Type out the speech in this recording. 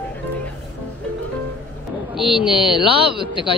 いいね。 Love って書い